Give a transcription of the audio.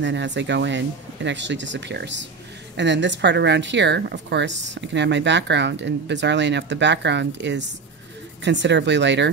Then as I go in, it actually disappears. And then this part around here, of course, I can add my background, and bizarrely enough, the background is considerably lighter.